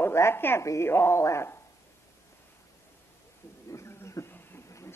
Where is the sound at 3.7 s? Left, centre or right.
Left.